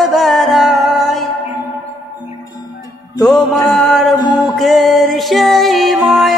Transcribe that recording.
বেড়াই তোমার মুখের সেই মায়া।